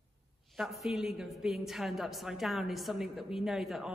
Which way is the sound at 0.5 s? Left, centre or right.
Centre.